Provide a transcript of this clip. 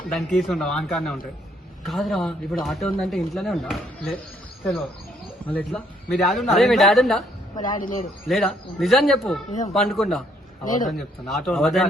దాని కీస్ ఉండవు, ఆన్కానే ఉంటాయి. కాదురా, ఇప్పుడు ఆటో ఉందంటే ఇంట్లోనే ఉందా? లే, తెలియదు. మళ్ళీ ఎట్లా? మీ డాడీ ఉన్నా? అరే, మీ డాడీ ఉందా? మా డాడీ లేడు. లేడా? నిజం చెప్పు. నిజం. పండుకుండా. అబద్ధం చెప్తున్నా, ఆటో. అబద్ధం.